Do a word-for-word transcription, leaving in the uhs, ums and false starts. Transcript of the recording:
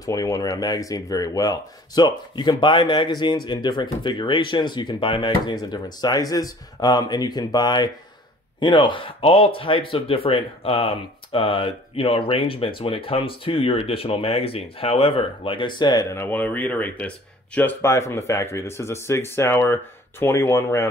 twenty-one round magazine very well. So you can buy magazines in different configurations, you can buy magazines in different sizes, um, and you can buy, you know, all types of different, um, uh, you know, arrangements when it comes to your additional magazines. However, like I said, and I want to reiterate this, just buy from the factory. This is a Sig Sauer twenty-one round.